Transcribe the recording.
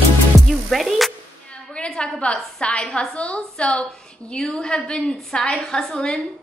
You ready? Yeah, we're gonna talk about side hustles. So you have been side hustling.